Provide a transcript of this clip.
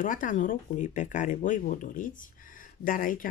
Roata norocului pe care voi vă doriți, dar aici